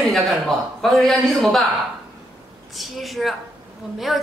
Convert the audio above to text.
人家干什么？还给人家你怎么办？其实我没有。